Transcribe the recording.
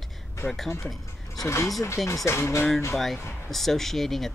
for a company. So these are things that we learn by associating a